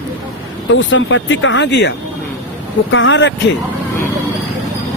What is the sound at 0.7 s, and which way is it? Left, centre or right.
Speech, left.